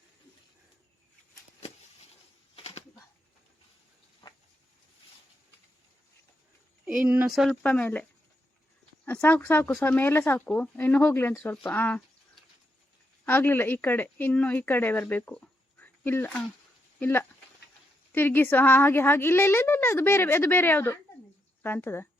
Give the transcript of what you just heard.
ಇನ್ನು ಸ್ವಲ್ಪ ಮೇಲೆ. ಸಾಕು ಸಾಕು, ಮೇಲೆ ಸಾಕು. ಇನ್ನು ಹೋಗ್ಲಿ ಅಂತ ಸ್ವಲ್ಪ. ಹಾಂ, ಆಗಲಿಲ್ಲ. ಈ ಕಡೆ, ಇನ್ನು ಈ ಕಡೆ ಬರಬೇಕು. ಇಲ್ಲ, ಹಾಂ, ಇಲ್ಲ, ತಿರುಗಿಸು. ಹಾಂ, ಹಾಗೆ ಹಾಗೆ. ಇಲ್ಲ ಇಲ್ಲ ಇಲ್ಲ ಇಲ್ಲ, ಅದು ಬೇರೆ, ಅದು ಬೇರೆ. ಯಾವುದು ಕಾಣ್ತದ?